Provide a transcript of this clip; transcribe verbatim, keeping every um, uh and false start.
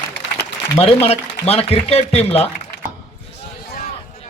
మరి మన మన క్రికెట్ టీంలా.